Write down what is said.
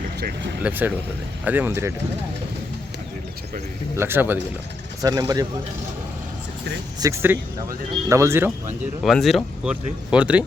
Left side పోతుంది. అదేముంది rate? 1,10,000. Sir, number చెప్పు. 63 00 10 43. 43.